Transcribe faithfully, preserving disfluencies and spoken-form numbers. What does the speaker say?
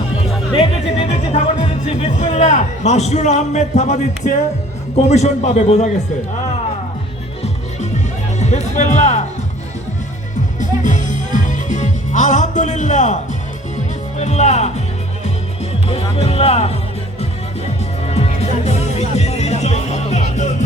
দিয়ে দিচ্ছি, দিয়ে দিচ্ছি, খাবার দিয়ে দিচ্ছি। বিসমিল্লাহ। মাসরুর আহমেদ থাবা দিচ্ছে, কমিশন পাবে বোঝা গেছে। হ্যাঁ। বিসমিল্লাহ। আলহামদুলিল্লাহ। বিসমিল্লাহ, বিসমিল্লাহ।